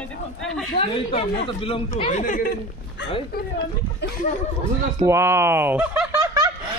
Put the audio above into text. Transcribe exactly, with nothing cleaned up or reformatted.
त्यही त, म त बिलोङ टु होइन के अरे है। Wow.